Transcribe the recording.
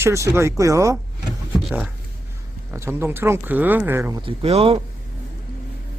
실 수가 있고요. 자, 전동 트렁크, 예, 이런 것도 있고요.